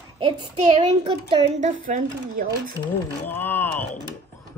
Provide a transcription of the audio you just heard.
Its steering could turn the front wheels. Oh, wow.